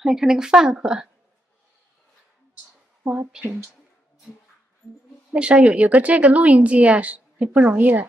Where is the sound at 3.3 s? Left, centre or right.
Centre.